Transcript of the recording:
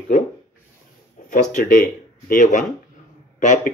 First day, day 1 topic.